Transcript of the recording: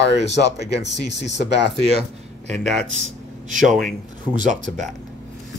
Is up against CC Sabathia, and that's showing who's up to bat.